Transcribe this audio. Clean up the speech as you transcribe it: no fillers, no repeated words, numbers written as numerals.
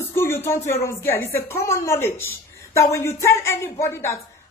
School, you turn to a runs girl. It's a common knowledge that when you tell anybody that